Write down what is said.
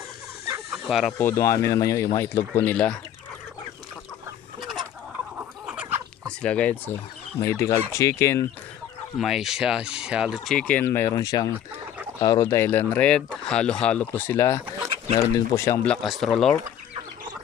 Para po dumami naman yung mga itlog po nila. Sila guys, so may Dekalb chicken, may shallow chicken, mayroon siyang Rhode Island Red, halo-halo po sila. Meron din po siyang Black Australorp.